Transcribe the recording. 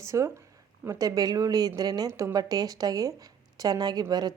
ಮತ್ತು ಬೆಳ್ಳುಳ್ಳಿ ಇದ್ರೇ ತುಂಬ ಟೇಸ್ಟಾಗಿ ಚೆನ್ನಾಗಿ ಬರುತ್ತೆ.